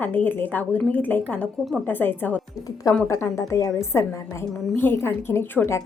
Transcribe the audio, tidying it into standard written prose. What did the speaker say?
कांदे घेतले. तर अगोदर मी घेतला एक कांदा खूप मोठ्या साईजचा होता, तितका मोठा कांदा आता यावेळेस सरणार नाही, म्हणून मी एक आणखीन एक छोट्या.